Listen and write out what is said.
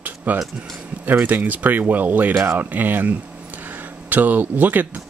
But everything's pretty well laid out, and to look at